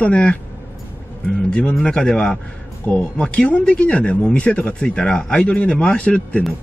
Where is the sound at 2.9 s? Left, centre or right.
Left.